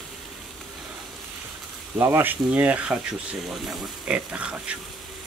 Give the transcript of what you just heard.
Лаваш не хочу сегодня, вот это хочу.